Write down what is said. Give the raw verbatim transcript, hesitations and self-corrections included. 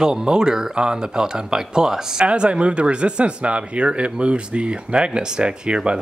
Motor on the Peloton Bike Plus. As I move the resistance knob here, it moves the magnet stack here by the